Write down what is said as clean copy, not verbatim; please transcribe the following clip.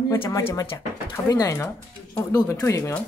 まちゃんまちゃんまちゃん。食べないの？お、どうぞトイレ行くの？